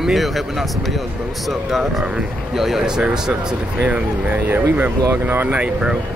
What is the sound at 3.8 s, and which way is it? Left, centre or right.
Speech, right.